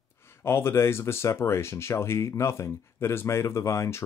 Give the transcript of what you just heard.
All the days of his separation shall he eat nothing that is made of the vine tree.